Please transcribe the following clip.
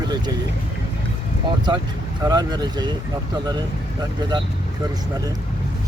Bileceği, ortak karar vereceği noktaları önceden görüşmeli.